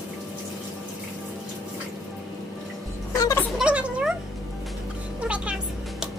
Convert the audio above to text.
Ayan, tapos gawin natin yung breadcrumbs.